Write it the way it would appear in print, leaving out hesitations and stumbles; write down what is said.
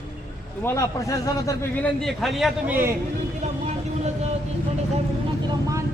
तुम्हाला प्रशासनातर्फे विनंती आहे, खाली या तुम्ही. विनंतीला मान देऊनच देशपांडे साहेब, विनंतीला मान.